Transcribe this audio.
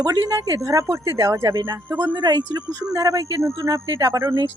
দেবলীনাকে ধরা পড়তে দেওয়া যাবে না। তো বন্ধুরা, এই ছিল কুসুম ধারাবাহিকের নতুন আপডেট। আবারও নেক্সট।